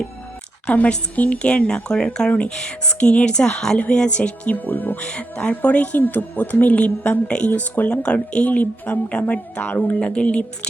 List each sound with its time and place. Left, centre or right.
0.7 s a woman's voice: left
4.2 s speech: left
4.9 s a woman's voice: left
7.6 s speech: left
8.0 s a woman's voice: left